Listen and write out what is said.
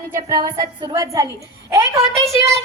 प्रवासात सुरुवात झाली. एक होते शिवाजी.